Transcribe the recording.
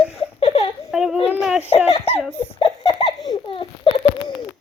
Arabalarını aşağı atacağız.